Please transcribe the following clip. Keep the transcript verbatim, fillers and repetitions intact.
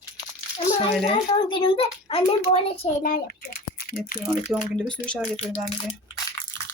Şöyle. Ama her doğum günümde annem böyle şeyler yapıyor. Yapıyorum. Evet, doğum gününde bir sürü şeyler yapıyorum ben de.